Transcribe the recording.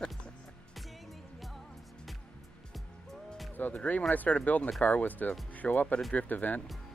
So the dream when I started building the car was to show up at a drift event.